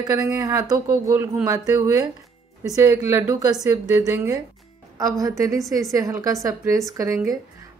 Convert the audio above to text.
करेंगे, हाथों को गोल घुमाते हुए इसे एक लड्डू का शेप दे देंगे। अब हथेली से इसे हल्का सा प्रेस करेंगे।